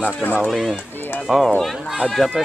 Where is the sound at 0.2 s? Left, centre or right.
Left.